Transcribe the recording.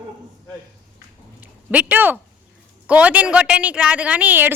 Bit, కోతిని కొట్టే నీకు రాదు కానీ ఏడు.